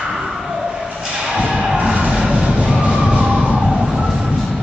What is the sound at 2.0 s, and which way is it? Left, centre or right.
Vehicle, centre.